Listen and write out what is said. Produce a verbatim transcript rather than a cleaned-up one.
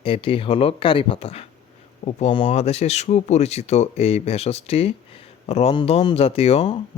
এটি হলো কারি পাতা। উপমহাদেশে সুপরিচিত এই ভেষজটি রন্ধন জাতীয়।